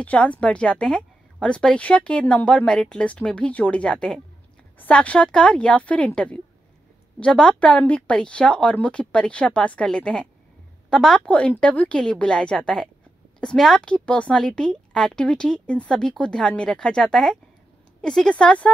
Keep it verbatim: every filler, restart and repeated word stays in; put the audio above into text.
Chance बढ़ जाते हैं और इस परीक्षा के number merit list में भी जोड़े जाते हैं। साक्षात्कार या फिर इंटरव्यू। जब आप प्रारंभिक परीक्षा और मुख्य परीक्षा पास कर लेते हैं तब आपको इंटरव्यू के लिए बुलाया जाता है। इसमें आपकी पर्सनालिटी, एक्टिविटी, इन सभी को ध्यान में रखा जाता है। इसी के साथ साथ।